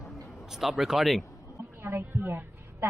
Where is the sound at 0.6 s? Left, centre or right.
Centre.